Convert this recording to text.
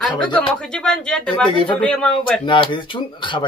An dhuguma kijibaan jee adda baafachuu deemaa huban. Naaf jechuun.